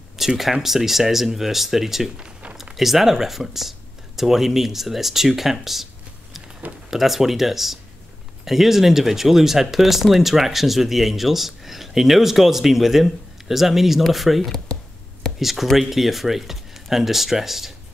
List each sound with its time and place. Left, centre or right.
0.4 s speech: centre
2.1 s a sound: right
2.5 s speech: centre
6.9 s speech: centre